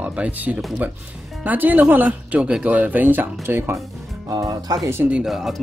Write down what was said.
白漆的部分。那今天的话呢，就给各位分享这一款它可以限定的奥特。